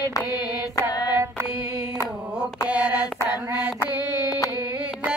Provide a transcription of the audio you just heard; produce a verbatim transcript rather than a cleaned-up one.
दे सकती हो कृष्ण जी।